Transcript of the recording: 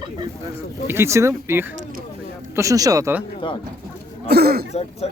Які ціни їх? То шиншила, так? Так. А це.